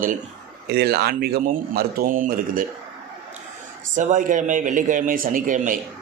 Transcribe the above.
இதில் ஆன்மீகமும் மருத்துவமும் இருக்குது. செவ்வாய்க்கிழமை, வெள்ளிக்கிழமை, சனிக்கிழமை.